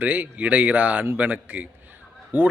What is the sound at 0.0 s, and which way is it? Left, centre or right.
A man's voice, right.